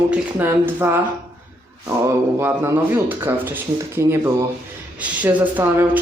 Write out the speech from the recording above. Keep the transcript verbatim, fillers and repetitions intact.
Kliknąłem dwa. O, ładna nowiutka, wcześniej takiej nie było. Jeśli się zastanawiał,